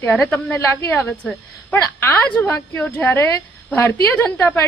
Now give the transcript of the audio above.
ત્યારે તમને લાગી આવે છે, પણ આ જ વાક્યો જ્યારે ભારતીય જનતા પાર્ટી